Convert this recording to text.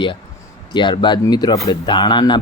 ત્યારબાદ મિત્રો, આપણે ધાણાના.